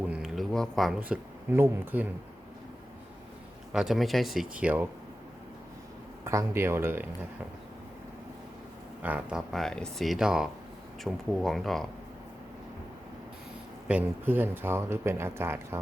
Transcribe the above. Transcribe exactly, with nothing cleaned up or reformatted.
อุ่นหรือว่าความรู้สึกนุ่มขึ้น เราจะไม่ใช่สีเขียว ครั้งเดียวเลยนะครับ อ่าต่อไปสีดอกชมพูของดอก เป็นเพื่อนเขาหรือเป็นอากาศเขา